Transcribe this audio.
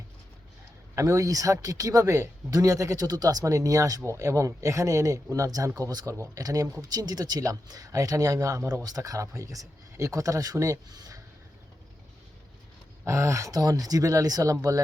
আমি ওই ইসহাককে কিভাবে দুনিয়া থেকে চতুর্থ আসমানে নিয়ে আসব এবং এখানে এনে ওনার জান কবজ করব, এটা নিয়ে আমি খুব চিন্তিত ছিলাম। আর এটা নিয়ে আমার অবস্থা খারাপ হয়ে গেছে। এই কথাটা শুনে তখন জিবরাইল আলাইহিস সালাম বললেন।